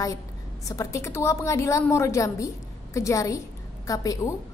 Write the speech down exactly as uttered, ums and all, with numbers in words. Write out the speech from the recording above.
Seperti Ketua Pengadilan Muaro Jambi, Kejari, K P U,